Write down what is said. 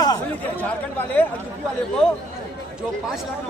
सुन लीजिए, झारखंड वाले और यूपी वाले को जो 5 लाख।